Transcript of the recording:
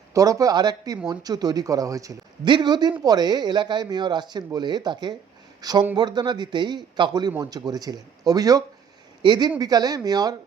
তরফে আর একটি মঞ্চ তৈরি করা হয়েছিল। দীর্ঘদিন পরে এলাকায় মেয়র আসছেন বলে তাকে সংবর্ধনা দিতেই কাকলি মঞ্চ করেছিলেন। অভিযোগ, এদিন বিকালে মেয়র